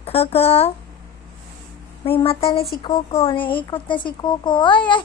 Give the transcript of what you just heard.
Coco? May mata na si Coco. Naikot na si Coco. Ay, ay.